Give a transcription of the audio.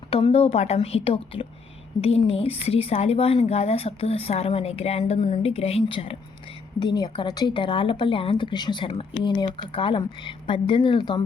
తొమ్మిదవ పాఠం హితోక్తులు. దీన్ని శ్రీ శాలివాహన గాథా సప్తశతి సారం అనే గ్రంథం నుండి గ్రహించారు. దీని యొక్క రచయిత రాళ్లపల్లి అనంతకృష్ణ శర్మ. ఈయన యొక్క కాలం 1890.